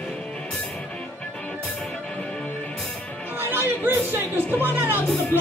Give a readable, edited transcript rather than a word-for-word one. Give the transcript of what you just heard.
All right, all you groove shakers, come on out to the floor.